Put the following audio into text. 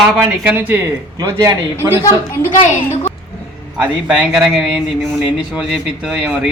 ఆపండి, ఇక్కడ నుంచి క్లోజ్ చేయండి. ఇప్పటి నుంచి. ఎందుకు? అది భయంకరంగా ఏంది, మిమ్మల్ని ఎన్ని షోలు చేపిస్తుందో ఏమో.